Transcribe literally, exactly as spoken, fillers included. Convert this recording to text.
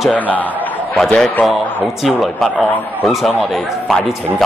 張啊，或者一個好焦慮不安，好想我哋快啲拯救。